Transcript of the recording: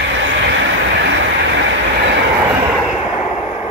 (no speech)